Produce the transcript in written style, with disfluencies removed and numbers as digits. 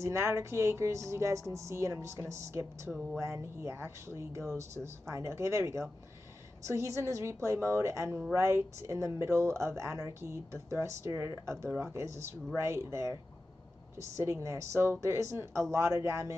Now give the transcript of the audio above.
In Anarchy Acres, as you guys can see, and I'm just gonna skip to when he actually goes to find it. Okay, there we go. So he's in his replay mode, and right in the middle of Anarchy, the thruster of the rocket is just right there, just sitting there. So there isn't a lot of damage.